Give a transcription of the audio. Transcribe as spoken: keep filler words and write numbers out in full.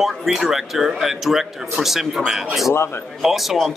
Redirector uh, director for SimCommands. Love it. Also on.